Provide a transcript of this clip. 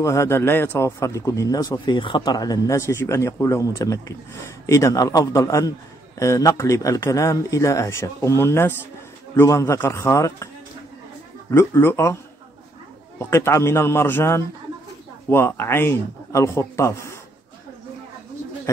وهذا لا يتوفر لكل الناس وفيه خطر على الناس، يجب أن يقوله متمكن. إذن الأفضل أن نقلب الكلام إلى أعشاب. أم الناس، لبن ذكر خارق، لؤلؤة، وقطعة من المرجان، وعين الخطاف.